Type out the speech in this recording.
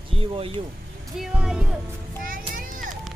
GOU. GOU.